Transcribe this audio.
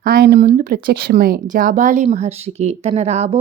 ఆయన ముందు ప్రత్యక్షమై జాబాలి మహర్షికి తన రాబో